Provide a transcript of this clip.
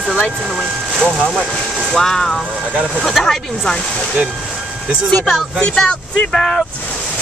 The lights in the way. Bro, how am I? Wow. I gotta put the high beams on. I did. This is seatbelt, seatbelt, seatbelt.